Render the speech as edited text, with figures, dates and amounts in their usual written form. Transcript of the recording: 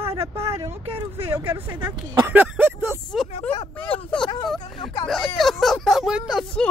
Para, para, eu não quero ver, eu quero sair daqui. Minha mãe tá suando. Meu cabelo, você tá arrancando meu cabelo. Minha mãe tá suando.